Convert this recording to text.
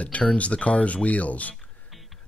That turns the car's wheels.